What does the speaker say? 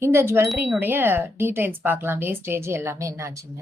இந்த ஜுவல்லரியினுடைய டீடைல்ஸ் பார்க்கலாம். வேஸ்டேஜ் எல்லாமே என்ன ஆச்சுன்னு.